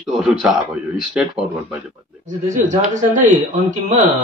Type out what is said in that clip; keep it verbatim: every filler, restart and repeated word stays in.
छ अब यो स्ट्रेट फरवर्ड मैले भन्ने। हजुर दाजु, जाँदै जाँदै अन्तिममा।